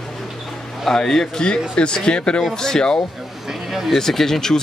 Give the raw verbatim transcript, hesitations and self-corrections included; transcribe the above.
Aí aqui, esse camper é oficial. Esse aqui a gente usa.